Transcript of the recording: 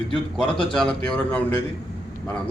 విద్యుత్ కొరత చాలా తీవ్రంగా ఉండేది. మన.